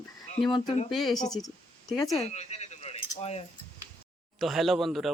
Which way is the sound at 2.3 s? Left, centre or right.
Centre.